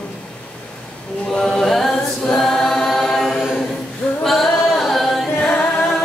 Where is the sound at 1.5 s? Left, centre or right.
Centre.